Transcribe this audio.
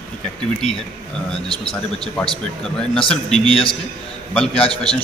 एक एक्टिविटी है जिसमें सारे बच्चे पार्टिसिपेट कर रहे हैं, न सिर्फ DBS के बल्कि आज फैशन।